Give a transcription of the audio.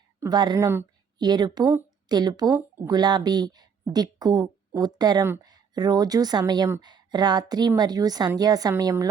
వర్ణం ఎరుపు, తెలుపు, గులాబీ. దిక్కు ఉత్తరం. రోజు సమయం రాత్రి మరియు సంధ్యా సమయంలో.